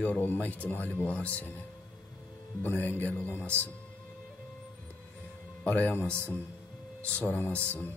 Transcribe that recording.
Olma ihtimali boğar seni. Buna engel olamazsın. Arayamazsın, soramazsın.